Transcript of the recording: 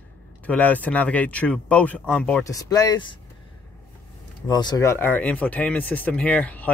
to allow us to navigate through both onboard displays. We've also got our infotainment system here,